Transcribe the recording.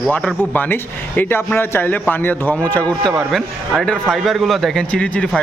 Waterproof varnish. এটা আপনারা চাইলে পানি দিয়ে ধোয়া মোছা করতে পারবেন। আর এটার ফাইবারগুলো দেখেন, চিরি চিরি।